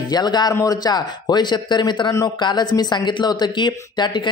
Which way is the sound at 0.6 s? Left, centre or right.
Left.